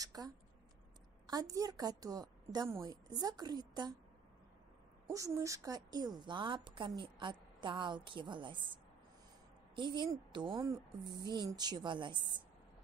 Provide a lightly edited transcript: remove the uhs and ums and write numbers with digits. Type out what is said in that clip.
А дверка-то домой закрыта. Уж мышка и лапками отталкивалась, и винтом ввинчивалась.